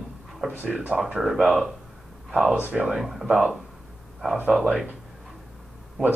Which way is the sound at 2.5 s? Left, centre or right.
Right.